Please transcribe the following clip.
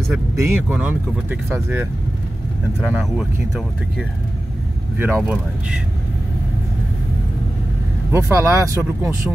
É bem econômico, eu vou ter que entrar na rua aqui, então vou ter que virar o volante. Vou falar sobre o consumo.